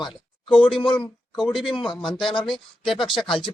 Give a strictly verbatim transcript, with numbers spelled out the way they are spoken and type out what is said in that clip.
आल्या. कवडी मोल कवडी बी म्हणता येणार नाही, त्यापेक्षा खालची.